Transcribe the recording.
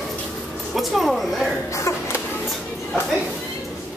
What's going on in there? I think.